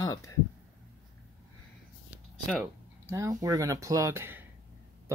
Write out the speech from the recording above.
Up. So now we're gonna plug the